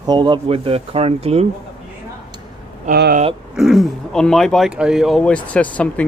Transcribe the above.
Hold up with the current glue. On my bike I always test something.